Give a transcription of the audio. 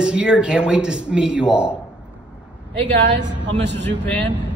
This year. Can't wait to meet you all. Hey guys, I'm Mr. Zupan.